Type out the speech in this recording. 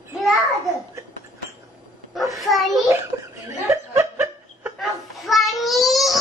Blood. Funny. Funny.